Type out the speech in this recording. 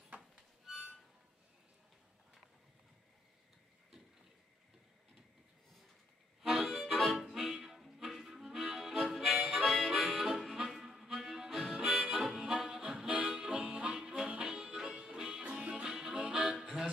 And as